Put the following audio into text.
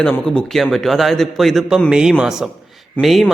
നമുക്ക് ബുക്ക് ചെയ്യാൻ പറ്റൂ. അതായത് ഇതിപ്പോൾ മെയ് മാസം.